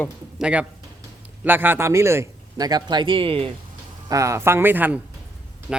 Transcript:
นะครับ ราคาตามนี้เลยนะครับ ใครที่ ฟังไม่ทัน